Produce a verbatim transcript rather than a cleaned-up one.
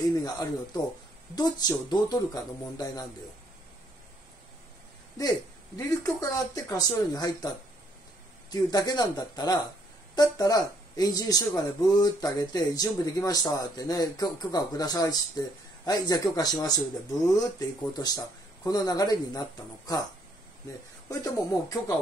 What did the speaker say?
意味があるのと、どっちをどう取るかの問題なんだよ。で、離陸許可があって滑走路に入ったっていうだけなんだったら、だったらエンジンするからブーッと上げて、準備できましたってね、許可をくださいって、はい、じゃあ許可しますで、ブーって行こうとした。この流れになったのか、ね、それとももう許可を